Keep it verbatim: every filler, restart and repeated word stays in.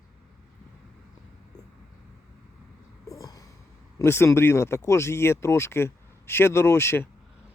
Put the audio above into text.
Месембріна також є трошки, ще дорожче.